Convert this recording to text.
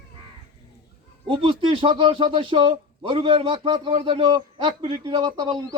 উপস্থিত সকল সদস্য মরহুমের মাগফিরাত করার জন্য 1 মিনিট নীরবতা পালন।